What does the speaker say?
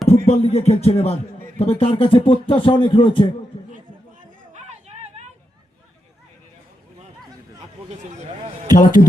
Football লিগে খেলছেন এবার, তবে তার কাছে প্রত্যাশা অনেক রয়েছে। খেলা কিন্তু।